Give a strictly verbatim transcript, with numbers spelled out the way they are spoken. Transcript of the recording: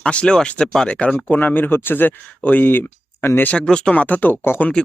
আসলেও আসতে পারে, কারণ কোনামির হচ্ছে যে ওই নেশাগ্রস্ত মাথা, তো কখন কি।